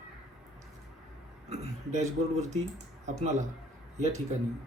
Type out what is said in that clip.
डॅशबोर्डवरती आपणाला या ठिकाणी.